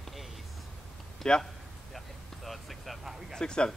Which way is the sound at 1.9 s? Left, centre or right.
Centre.